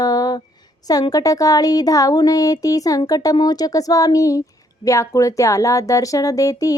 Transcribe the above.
संकटकाळी धावून येती संकटमोचक स्वामी, व्याकुळ त्याला दर्शन देती.